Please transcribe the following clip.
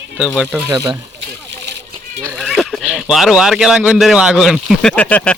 तर बटर खाता. वार वार केला कोणतरी मागून.